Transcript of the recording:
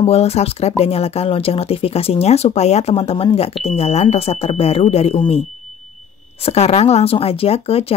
Tombol subscribe dan nyalakan lonceng notifikasinya supaya teman-teman nggak ketinggalan resep terbaru dari Umi. Sekarang langsung aja ke